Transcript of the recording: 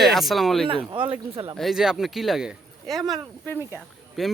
আসসালামু আলাইকুম। ওয়ালাইকুম সালাম। এই যে আপনি কি লাগে? এ আমার প্রেমিকা।